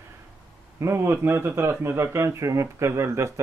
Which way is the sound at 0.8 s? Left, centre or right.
Right.